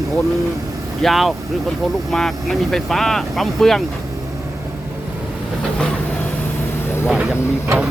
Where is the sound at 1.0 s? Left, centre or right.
Centre.